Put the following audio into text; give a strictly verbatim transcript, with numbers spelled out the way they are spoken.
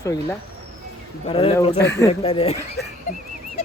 ಹೋಗಿಲ್ಲ. ಒಳ್ಳೆ ಊಟ.